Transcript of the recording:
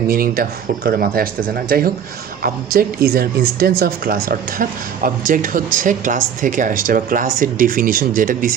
মিনিংটা হুট করে মাথায় আসতেছে না। যাই হোক, object is an instance of class, অর্থাৎ অবজেক্ট হচ্ছে ক্লাস থেকে আসছে বা ক্লাসের ডেফিনিশন যেটা দিছে।